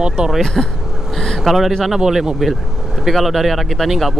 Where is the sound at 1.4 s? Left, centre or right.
Centre.